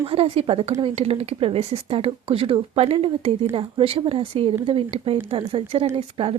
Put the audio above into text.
సింహరాశి 11వ ఇంటిలోనికి ప్రవేశిస్తాడు. కుజుడు 12వ తేదీన వృషభ రాశి 8వ ఇంటిపై తన సంచారాన్ని.